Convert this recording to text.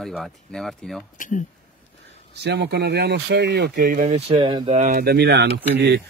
Arrivati, né Martino? Sì. Siamo con Adriano Ferrio che arriva invece da Milano, quindi.